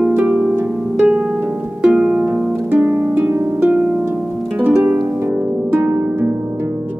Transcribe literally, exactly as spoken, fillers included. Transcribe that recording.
(no speech)